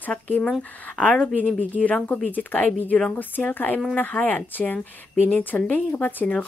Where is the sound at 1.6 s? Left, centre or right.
Left.